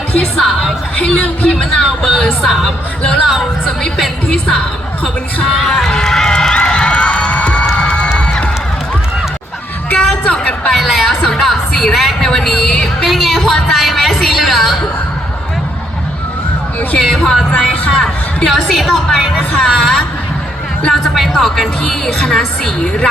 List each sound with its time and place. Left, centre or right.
0.3 s music: centre
1.0 s music: centre
2.1 s speech: centre
3.0 s speech: centre
4.3 s a woman's voice: centre
5.5 s crowd: centre; by 7.7 s left
10.2 s a sound: left
10.7 s a sound: centre
11.3 s music: centre
11.8 s a sound: centre
13.1 s a sound: centre
17.0 s a woman's voice: centre